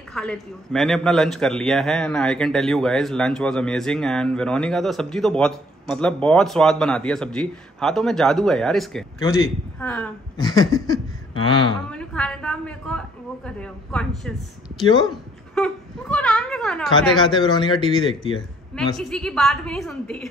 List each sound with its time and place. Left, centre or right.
0.1 s a man's voice: centre
11.9 s a man's voice: centre
14.8 s a sound: centre
17.2 s a man's voice: centre
18.9 s a man's voice: centre